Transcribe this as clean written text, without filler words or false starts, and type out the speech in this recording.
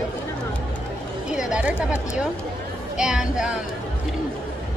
Either that or Tapatio. And